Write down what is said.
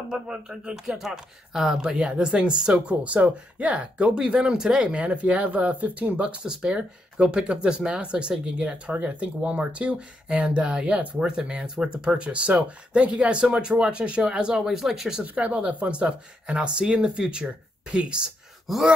I can't talk. But yeah, this thing's so cool. So yeah, go be Venom today, man. If you have 15 bucks to spare, go pick up this mask. Like I said, you can get it at Target, I think Walmart too. And yeah, it's worth it, man. It's worth the purchase. So thank you guys so much for watching the show. As always, like, share, subscribe, all that fun stuff. And I'll see you in the future. Peace.